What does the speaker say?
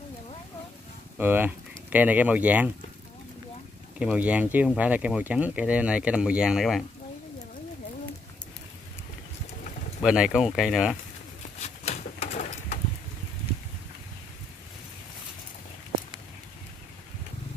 Ừ, cây này cây màu vàng. Cây màu vàng chứ không phải là cây màu trắng. Cây này cây là màu vàng này các bạn. Bên này có một cây nữa.